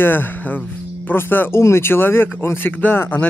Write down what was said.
Просто умный человек, он всегда анализирует.